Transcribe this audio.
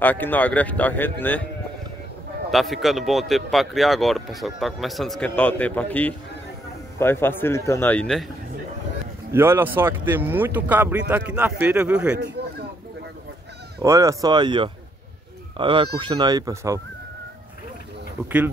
Aqui no Agreste da gente, né? Tá ficando bom o tempo pra criar agora, pessoal. Tá começando a esquentar o tempo aqui. Vai facilitando aí, né? E olha só que tem muito cabrito aqui na feira, viu, gente? Olha só aí, ó. Aí vai custando aí, pessoal. O quilo.